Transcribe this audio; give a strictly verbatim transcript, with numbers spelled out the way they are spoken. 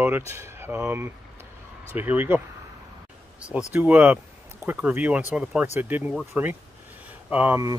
It. Um, so here we go. So let's do a quick review on some of the parts that didn't work for me. Um,